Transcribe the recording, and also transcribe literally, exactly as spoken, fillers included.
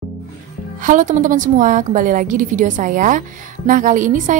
Halo teman-teman semua, kembali lagi di video saya. Nah, kali ini saya